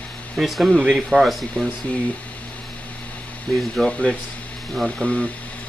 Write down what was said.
And it's coming very fast. You can see these droplets are coming.